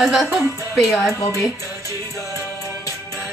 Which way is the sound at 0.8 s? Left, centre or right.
Centre.